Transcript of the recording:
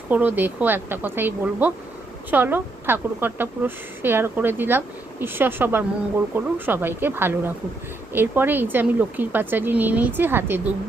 করো, দেখো, একটা কথাই বলবো। চলো ঠাকুরঘরটা পুরো শেয়ার করে দিলাম। ঈশ্বর সবার মঙ্গল করুক, সবাইকে ভালো রাখুক। এরপরে এই যে আমি লক্ষ্মীর পাঁচালি নিয়ে নিয়েছি, হাতে দুব্বো।